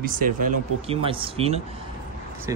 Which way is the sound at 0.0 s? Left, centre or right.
Right.